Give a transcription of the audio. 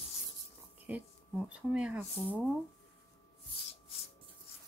이렇게 뭐 소매하고.